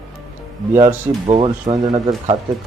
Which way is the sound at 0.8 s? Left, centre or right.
Right.